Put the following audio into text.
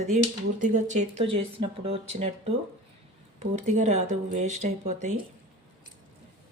అది పూర్తిగా చేత్తో చేసినప్పుడు వచ్చినట్టు పూర్తిగా రాదు, వేస్ట్ అయిపోతాయి.